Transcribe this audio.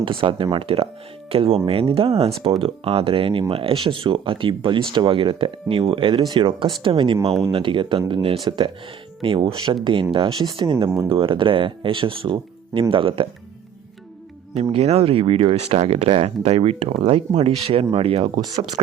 ಸಾಧನೆ ಮಾಡ್ತೀರಾ. ಕೆಲವೊಮ್ಮೆ ನಿಧಾನ ಅನಿಸ್ಬೋದು, ಆದರೆ ನಿಮ್ಮ ಯಶಸ್ಸು ಅತಿ ಬಲಿಷ್ಠವಾಗಿರುತ್ತೆ. ನೀವು ಎದುರಿಸಿರೋ ಕಷ್ಟವೇ ನಿಮ್ಮ ಉನ್ನತಿಗೆ ತಂದು ನಿಲ್ಲಿಸುತ್ತೆ. ನೀವು ಶ್ರದ್ಧೆಯಿಂದ, ಶಿಸ್ತಿನಿಂದ ಮುಂದುವರೆದ್ರೆ ಯಶಸ್ಸು ನಿಮ್ಮದಾಗುತ್ತೆ. ನಿಮಗೇನಾದರೂ ಈ ವಿಡಿಯೋ ಇಷ್ಟ ಆಗಿದ್ರೆ ದಯವಿಟ್ಟು ಲೈಕ್ ಮಾಡಿ, ಶೇರ್ ಮಾಡಿ ಹಾಗೂ ಸಬ್ಸ್ಕ್ರೈಬ್.